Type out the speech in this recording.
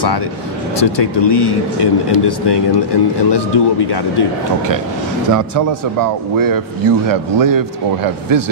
Decided to take the lead in this thing and let's do what we got to do. Okay. Now tell us about where you have lived or have visited.